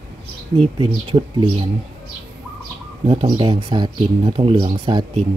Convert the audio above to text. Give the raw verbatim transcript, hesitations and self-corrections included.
นี่เป็นชุดเหรียญ เนื้อทองแดงซาตินเนื้อทองเหลืองซาติน